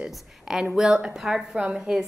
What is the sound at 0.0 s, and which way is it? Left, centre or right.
A woman's voice, centre.